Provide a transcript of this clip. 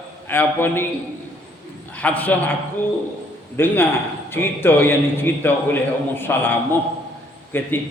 apa ni, Hafsah, aku dengar cerita yang dicerita oleh Ummu Salamah ketika.